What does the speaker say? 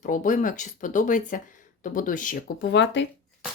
Спробуємо, якщо сподобається, то буду ще купувати.